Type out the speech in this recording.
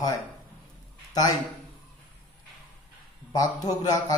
হয়। তাই বাগডোগরা।